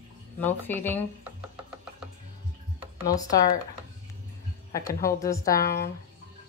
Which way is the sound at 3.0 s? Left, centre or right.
Centre.